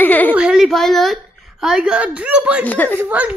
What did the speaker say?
Heli pilot, I got 0.6.